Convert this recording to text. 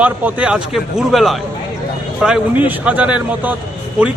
পথে আজকে ভোরবেলায় প্রায় 19,000-এর মতো।